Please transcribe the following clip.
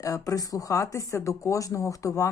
прислухатися до кожного, хто вам.